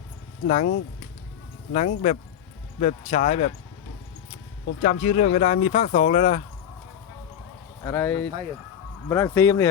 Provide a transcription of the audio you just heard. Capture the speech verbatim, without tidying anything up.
หนัง หนังแบบ แบบฉายแบบ ผมจำชื่อเรื่องไม่ได้มีภาคสองแล้วนะ อะไร ไทย บรังซีมเนี่ย